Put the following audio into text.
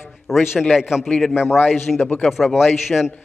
Recently, I completed memorizing the book of Revelation.